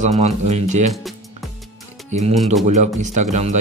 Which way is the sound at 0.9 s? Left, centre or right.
Centre.